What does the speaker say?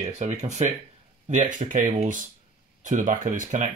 So we can fit the extra cables to the back of this connector.